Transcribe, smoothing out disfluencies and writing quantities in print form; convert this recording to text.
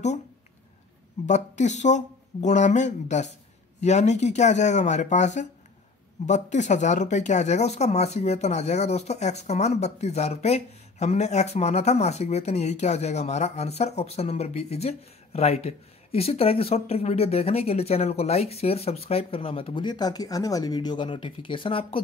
to 3200 गुणा में 10, यानी कि क्या आ जाएगा हमारे पास 32,000 रुपये क्या आ जाएगा उसका मासिक वेतन आ जाएगा। दोस्तों एक्स का मान 32,000 रुपये हमने एक्स माना था मासिक वेतन, यही क्या आ जाएगा हमारा answer, option number B is right. इसी तरह की short trick video देखने के लिए चैनल को like share subscribe करना मत भूलिए, ताकि आने वाली वीडियो का नोटिफिकेशन आपको।